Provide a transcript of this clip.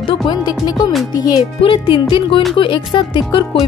दो गोइन देखने को मिलती है। पूरे 3-3 गोइन को एक साथ देखकर कोई